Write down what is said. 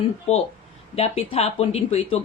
Po. Dapit hapon din po ito.